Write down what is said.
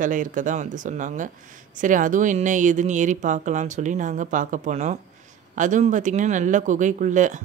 சிலை இருக்கதா வந்து சொன்னாங்க. சரி, அதுவும் என்ன ஏதுன்னு ஏறி பார்க்கலான்னு சொல்லி நாங்கள் பார்க்க போனோம். அதுவும் பார்த்திங்கன்னா நல்லா குகைக்குள்ளே.